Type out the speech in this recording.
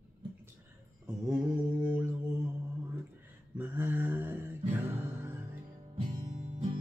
O Lord, my God.